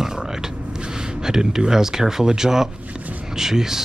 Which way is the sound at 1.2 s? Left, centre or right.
Centre.